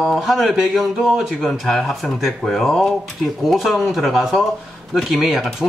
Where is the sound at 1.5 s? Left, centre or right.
Centre.